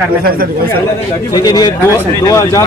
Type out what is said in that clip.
लेकिन ये 2000।